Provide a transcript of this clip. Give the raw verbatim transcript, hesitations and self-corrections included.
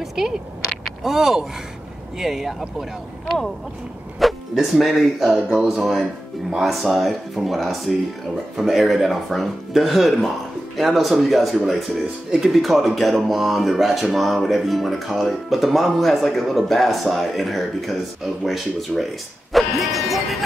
Skate? Oh, yeah, yeah, I pulled out. Oh, okay. This mainly uh, goes on my side from what I see from the area that I'm from. The hood mom. And I know some of you guys can relate to this. It could be called the ghetto mom, the ratchet mom, whatever you want to call it. But the mom who has like a little bad side in her because of where she was raised.